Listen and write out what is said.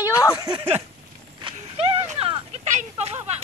Ayo. Tengok, kita ini bawa.